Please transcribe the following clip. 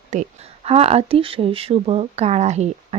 हा अतिशय शुभ काळ आहे.